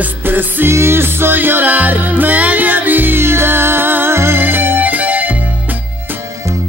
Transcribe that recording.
Es preciso llorar media vida.